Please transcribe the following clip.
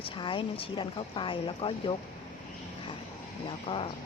ใช้นิ้วชี้ดันเข้าไปแล้วก็ยก ค่ะ แล้วก็